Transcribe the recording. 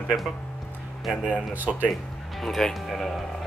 Pepper, and then saute. Okay. And